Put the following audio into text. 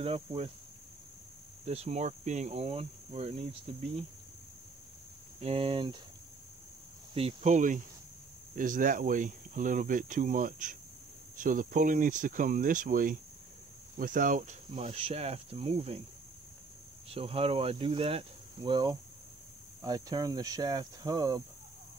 Up with this mark being on where it needs to be, and the pulley is that way a little bit too much. So the pulley needs to come this way without my shaft moving. So how do I do that? Well, I turn the shaft hub.